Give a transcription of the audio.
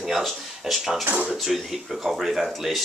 Else is transported through the heat recovery ventilation.